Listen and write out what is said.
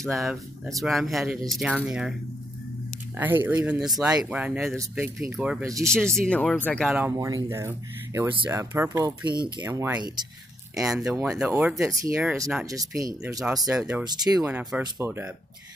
Love. That's where I'm headed, is down there. I hate leaving this light where I know this big pink orb is. You should have seen the orbs I got all morning, though. It was purple, pink, and white. And the orb that's here is not just pink. There was two when I first pulled up.